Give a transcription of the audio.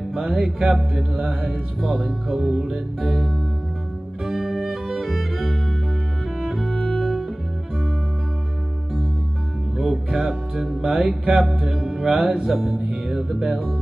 My captain lies falling cold and dead. Oh, captain, my captain, rise up and hear the bell.